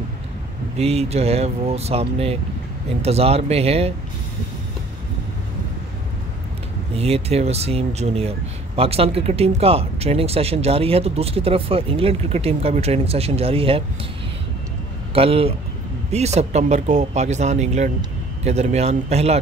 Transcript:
भी जो है वो सामने इंतज़ार में है। ये थे Wasim junior. Pakistan cricket team का ट्रेनिंग सेशन जारी है, तो दूसरी तरफ England cricket team का भी ट्रेनिंग सेशन जारी है। कल 20 सितंबर को पाकिस्तान इंग्लैंड के दरमियान पहला।